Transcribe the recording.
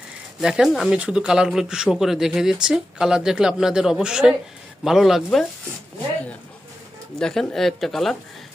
দেখেন, আমি শুধু কালারগুলো একটু শো করে দেখিয়ে দিচ্ছি। কালার দেখলে আপনাদের অবশ্যই ভালো লাগবে। দেখেন একটা কালার।